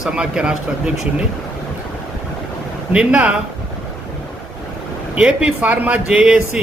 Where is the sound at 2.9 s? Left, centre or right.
Centre.